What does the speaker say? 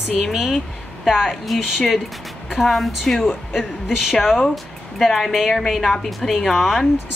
See me, that you should come to the show that I may or may not be putting on.